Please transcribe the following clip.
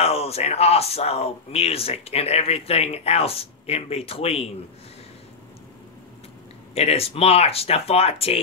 And also music and everything else in between. It is March the 14th.